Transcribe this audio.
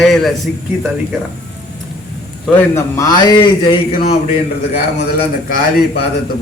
மாயையில் சிக்கி தவிக்கிறான். ஸோ இந்த மாயையை ஜெயிக்கணும் அப்படின்றதுக்காக முதல்ல அந்த காளி பாதத்தை.